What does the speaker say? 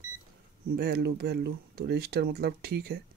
Value तो register मतलब ठीक है।